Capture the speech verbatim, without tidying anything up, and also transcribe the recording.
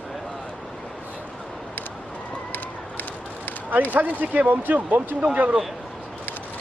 아니, 사진 찍게 멈춤, 멈춤 동작으로.